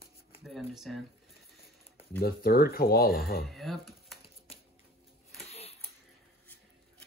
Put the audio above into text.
They understand. The third koala, huh? Yep.